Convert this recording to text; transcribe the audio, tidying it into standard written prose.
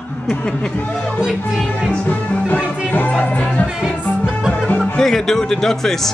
Like Damon, the way Damon does duck face. Yeah, you got to do it with the duck face.